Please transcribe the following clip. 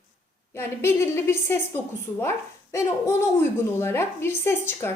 Yani belirli bir ses dokusu var. Ben ona uygun olarak bir ses çıkartıyorum.